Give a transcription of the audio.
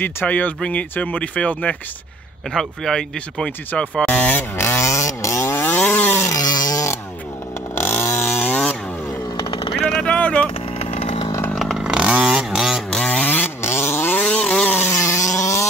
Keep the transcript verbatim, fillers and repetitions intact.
Did tell you I was bringing it to a muddy field next, and hopefully I ain't disappointed so far. We done a donut!